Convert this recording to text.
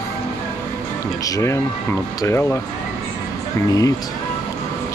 Джем, нутелла, meat.